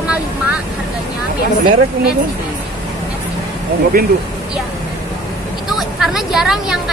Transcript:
Harganya. Merek ini? Mercy. Dua pintu. Iya. Itu karena jarang yang